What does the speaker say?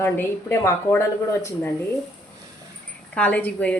అండి ఇప్పుడే మా కోడలు కూడా వచ్చిందండి, కాలేజీకి పోయి.